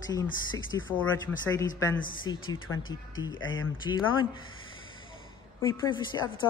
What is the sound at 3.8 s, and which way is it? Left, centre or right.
Speech, centre.